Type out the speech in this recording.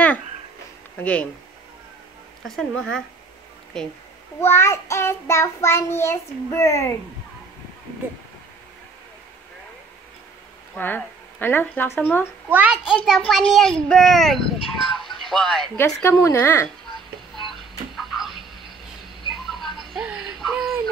Na. Game. Kasan mo, ha? Okay. What is the funniest bird? Ha? Ano? Laksan mo? What is the funniest bird? What? Guess ka muna.